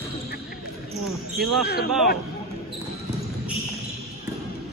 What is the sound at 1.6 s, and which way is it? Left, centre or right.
Speech, left.